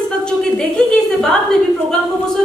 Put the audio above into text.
इस वक्त जो कि देखेंगे इसे बाद में भी प्रोग्राम को, वो।